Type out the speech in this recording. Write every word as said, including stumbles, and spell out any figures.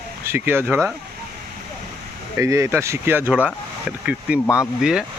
সিকিয়াঝোড়া, এই যে এটা সিকিয়াঝোড়া, এটা কৃত্রিম বাঁধ দিয়ে।